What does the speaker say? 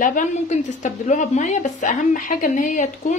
لبن، ممكن تستبدلوها بميه، بس اهم حاجة ان هي تكون.